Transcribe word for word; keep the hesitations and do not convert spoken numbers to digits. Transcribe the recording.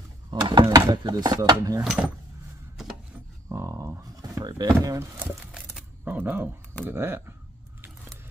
All kind of decorative stuff in here. Oh, probably backgammon. Oh no, look at that.